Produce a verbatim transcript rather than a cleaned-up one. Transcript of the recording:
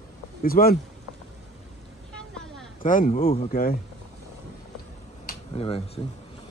This one? Ten dollar. Ten. Oh, okay. Anyway, see.